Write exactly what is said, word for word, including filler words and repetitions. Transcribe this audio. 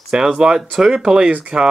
Sounds like two police cars.